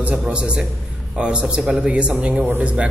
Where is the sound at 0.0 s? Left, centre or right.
Centre.